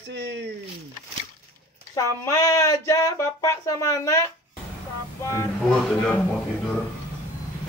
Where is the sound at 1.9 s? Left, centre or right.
Centre.